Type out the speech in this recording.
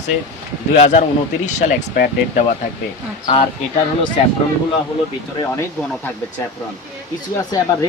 2029 সালে expire date দেওয়া থাকবে। আর এটার হলো স্যাফরনগুলো হলো ভিতরে অনেক ঘন থাকবে স্যাফরন, কিছু আছে আবার।